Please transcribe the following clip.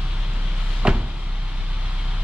(no speech)